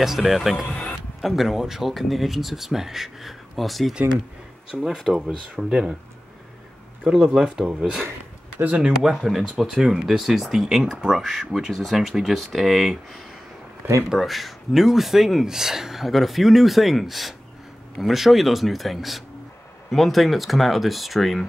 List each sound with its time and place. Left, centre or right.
0.0 s speech: centre
0.7 s a sound: left
1.2 s speech: centre
7.3 s speech: centre
8.6 s speech: right
9.2 s speech: centre